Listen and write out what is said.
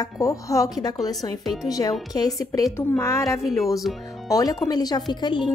A cor rock da coleção Efeito Gel, que é esse preto maravilhoso. Olha como ele já fica lindo.